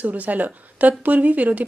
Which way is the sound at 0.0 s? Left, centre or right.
Right.